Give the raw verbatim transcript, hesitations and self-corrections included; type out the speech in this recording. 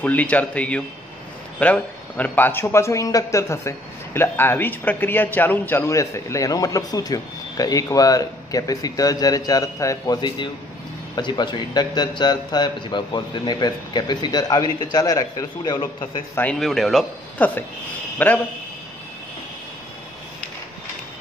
Fully charge થઈ ગયું, બરાબર? અને પાછો પાછો ઇન્ડક્ટર થશે, એટલે આવી જ પ્રક્રિયા ચાલુ ને ચાલુ રહેશે. એટલે એનો મતલબ શું થયો કે એકવાર કેપેસિટર જ્યારે ચાર્જ થાય પોઝિટિવ, પછી પાછો ઇન્ડક્ટર ચાર્જ થાય, પછી પોઝિટિવ કેપેસિટર, આવી રીતે ચાલ્યા રાખશે. એટલે શું ડેવલપ થશે? Sine wave develop થશે, બરાબર?